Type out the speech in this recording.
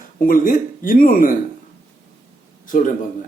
உங்களுக்கு இன்னொன்று சொல்கிறேன் பாருங்க.